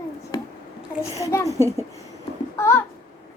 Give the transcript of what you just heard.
Karıştırdım. Aa!